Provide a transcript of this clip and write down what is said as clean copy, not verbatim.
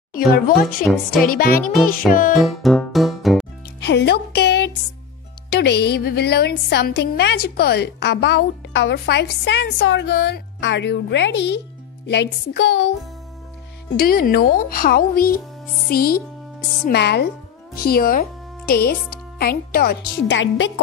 You are watching Study by Animation. Hello kids! Today we will learn something magical about our five sense organ. Are you ready? Let's go! Do you know how we see, smell, hear, taste and touch? That because